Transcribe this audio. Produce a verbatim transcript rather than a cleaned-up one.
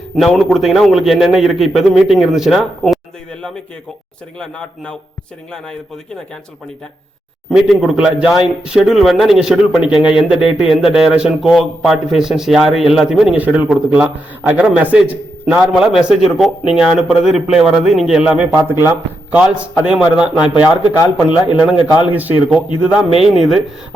நவுன்னு கொடுத்தீங்கன்னா உங்களுக்கு என்னென்ன இருக்குது. இப்போ எதுவும் மீட்டிங் இருந்துச்சுன்னா உங்களுக்கு அந்த இது எல்லாமே கேட்கும், சரிங்களா? Not now, சரிங்களா? நான் இப்போதைக்கு நான் கேன்சல் பண்ணிட்டேன். மீட்டிங் கொடுக்கல. ஜாயின் ஷெட்யூல் வேணா நீங்கள் ஷெட்யூல் பண்ணிக்கோங்க. எந்த டேட்டு, எந்த டைரக்ஷன், கோ பார்ட்டிசிபேஷன்ஸ் யார், எல்லாத்தையுமே நீங்கள் ஷெட்யூல் கொடுத்துக்கலாம். அதுக்கப்புறம் மெசேஜ், நார்மலாக மெசேஜ் இருக்கும். நீங்கள் அனுப்புறது, ரிப்ளை வர்றது, நீங்கள் எல்லாமே பார்த்துக்கலாம். கால்ஸ் அதே மாதிரி தான். நான் இப்போ யாருக்கும் கால் பண்ணல, இல்லைன்னா இங்கே கால் ஹிஸ்ட்ரி இருக்கும். இதுதான் மெயின் இது.